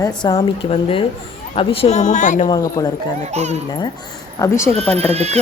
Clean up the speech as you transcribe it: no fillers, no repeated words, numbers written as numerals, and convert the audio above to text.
சாமிக்கு வந்து அபிஷேகமும் பண்ணுவாங்க போல இருக்குது அந்த கோவிலில். அபிஷேகம் பண்ணுறதுக்கு.